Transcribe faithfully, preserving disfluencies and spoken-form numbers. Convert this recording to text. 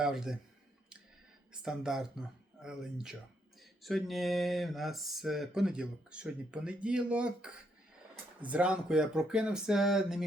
Завжди. Стандартно, але нічого. Сьогодні у нас е, понеділок. Сьогодні понеділок. Зранку я прокинувся, не міг.